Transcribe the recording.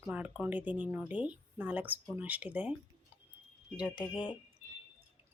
ಮಾಡ್ಕೊಂಡಿದ್ದೀನಿ ನೋಡಿ, 4 ಸ್ಪೂನ್ ಅಷ್ಟಿದೆ. ಜೊತೆಗೆ.